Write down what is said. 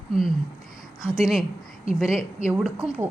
അതിന് ഇവരെ എവിടേക്കും.